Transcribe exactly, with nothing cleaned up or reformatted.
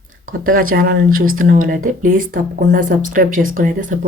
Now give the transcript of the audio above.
కొత్తగా ఛానల్ని చూస్తున్న వాళ్ళైతే ప్లీజ్ తప్పకుండా సబ్స్క్రైబ్ చేసుకుని అయితే సపోర్ట్.